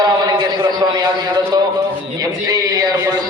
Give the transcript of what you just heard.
రామలింగేశ్వర స్వామి ఆశీస్సులతో ఎంజీఆర్.